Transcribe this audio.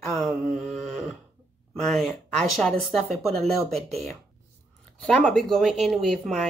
my eyeshadow stuff and put a little bit there. So I'm gonna be going in with my